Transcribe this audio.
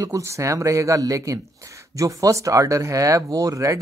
बिल्कुल सेम रहेगा, लेकिन जो फर्स्ट आर्डर है वो रेड।